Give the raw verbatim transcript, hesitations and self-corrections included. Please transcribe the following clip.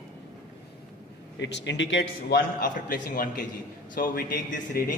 It indicates one after placing one kilogram. So we take this reading.